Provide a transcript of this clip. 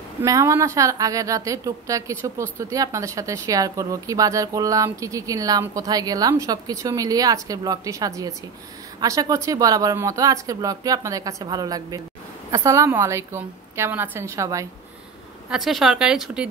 মেহমান আসার আগের রাতে টুকটাক কিছু প্রস্তুতি আপনাদের সাথে শেয়ার করব। কি বাজার করলাম, কি কি কিনলাম, কোথায় গেলাম, সব কিছু মিলিয়ে আজকের ব্লগটি সাজিয়েছি। আশা করছি বরাবরের মতো আজকের ব্লগটি আপনাদের কাছে ভালো লাগবে। আসসালামু আলাইকুম, কেমন আছেন সবাই? আজকে সরকারি ছুটির